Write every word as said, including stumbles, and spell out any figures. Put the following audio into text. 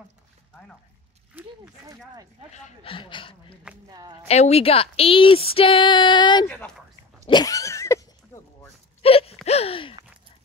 I know. You didn't say hi. No. And we got Easton. Good Lord.